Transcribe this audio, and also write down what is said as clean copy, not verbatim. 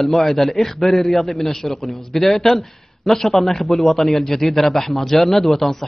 الموعد الإخباري الرياضي من الشروق نيوز. بداية، نشط الناخب الوطني الجديد رابح ماجر ندوة.